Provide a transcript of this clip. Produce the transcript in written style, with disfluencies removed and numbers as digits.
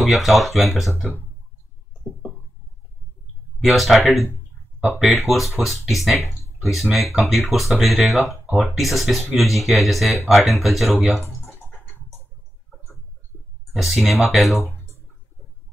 भी आप चाहो तो ज्वाइन कर सकते हो। We have started a paid course for TISSNET, तो इसमें complete course coverage रहेगा और टिस स्पेसिफिक जो जीके है, जैसे art and culture हो गया या सिनेमा कह लो।